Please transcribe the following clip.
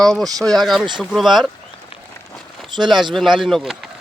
অবশ্যই আগামী শুক্রবার চলে আসবেন আলীনগর।